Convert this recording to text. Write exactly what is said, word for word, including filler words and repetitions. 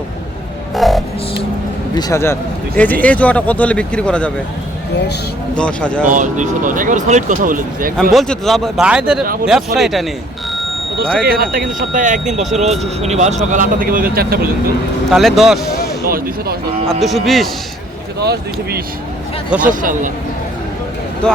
বিশ হাজার। এই যে এই জোড়াটা কত হলে বিক্রি করা যাবে? দশ হাজার। দশ, দুইশো দশ, একেবারে সলিড কথা বলে দিচ্ছি। আমি বলছি তো যা- ভাইদের ব্যবসা এটা নিয়ে। তো দর্শক, এই হাটটা কিন্তু সপ্তাহে একদিন বসে, রোজ শনিবার সকাল আটটা থেকে বিকেল চারটা পর্যন্ত। তাহলে দশ। দশ, দুইশো দশ, দশ। আর দুশো বিশ। দুইশো দশ, দুইশো বিশ। দর্শক। মাশাআল্লাহ। তো।